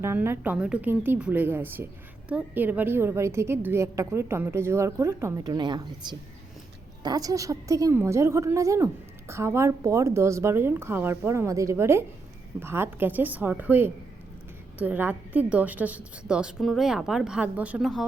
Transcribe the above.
রান্নার টমেটো কিনতেই ভুলে গেছে। তো এর বাড়ি ওর বাড়ি থেকে দু একটা করে টমেটো জোগাড় করে টমেটো নেওয়া হয়েছে। তাছাড়া সবথেকে মজার ঘটনা জানো, খাওয়ার পর 10-12 জন খাওয়ার পর আমাদের এবারে ভাত গেছে শর্ট হয়ে। তো রাত্রি 10টা 10:15-য় আবার ভাত বসানো হওয়া।